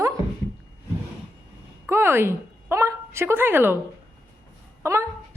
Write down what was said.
কই? ওমা, সে কোথায় গেল? ওমা।